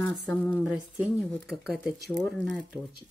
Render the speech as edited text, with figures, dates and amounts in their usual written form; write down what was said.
На самом растении вот какая-то черная точечка.